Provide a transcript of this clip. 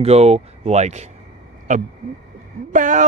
Go like about